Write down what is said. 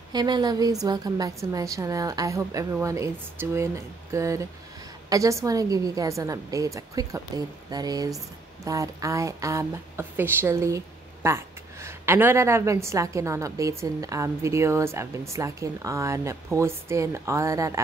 Hey my lovies, welcome back to my channel. I hope everyone is doing good. I just want to give you guys an update, a quick update, that is that I am officially back. I know that I've been slacking on updating videos, I've been slacking on posting, all of that.